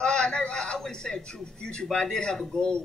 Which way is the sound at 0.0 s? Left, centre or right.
Left.